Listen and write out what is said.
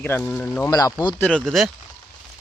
நார்மலாக பூத்து இருக்குது.